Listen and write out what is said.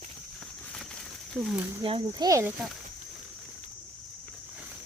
ยาวถึงเพ่เลยเจ้า